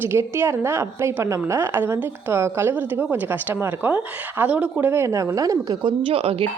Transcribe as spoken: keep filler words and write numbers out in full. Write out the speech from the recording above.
கெட்டியாக இருந்தால் அப்ளை பண்ணோம்னா அது வந்து கழுவுறதுக்கும் கொஞ்சம் கஷ்டமாக இருக்கும். அதோடு கூடவே என்ன ஆகும்னா நமக்கு கொஞ்சம் கெட்டி.